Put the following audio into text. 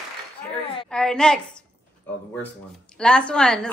All right, next. Oh, the worst one. Last one.